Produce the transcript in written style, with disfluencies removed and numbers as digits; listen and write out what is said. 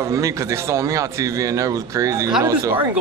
Me, because they saw me on TV and that was crazy, you know. So.